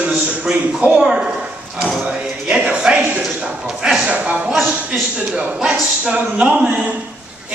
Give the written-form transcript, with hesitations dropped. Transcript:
In the Supreme Court, יעדער ווייסט, דו ביסט א פראפעסאר, פארוואס ביסטו דער לעצטער נאמען?